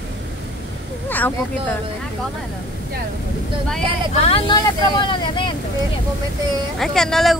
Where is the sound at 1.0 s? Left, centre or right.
Centre.